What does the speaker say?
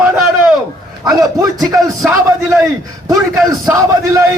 நாடும். அங்க பூச்சிகள் சாவதில்லை, புழுக்கள் சாவதில்லை.